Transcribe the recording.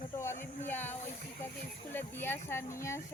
ছোট অলিভিয়া ঐশিকাকে স্কুলে দিয়ে আসা নিয়ে আসা।